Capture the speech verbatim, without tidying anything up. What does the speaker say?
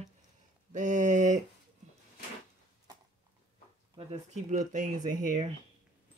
Bag. I just keep little things in here.